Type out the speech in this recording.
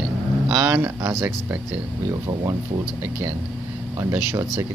And as expected, we over 1 volt again. Under short circuit.